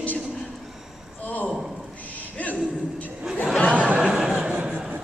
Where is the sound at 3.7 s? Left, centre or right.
Right.